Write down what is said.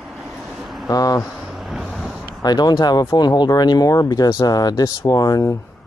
I don't have a phone holder anymore because this one